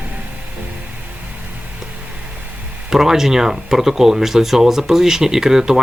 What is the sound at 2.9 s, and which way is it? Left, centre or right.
Speech, centre.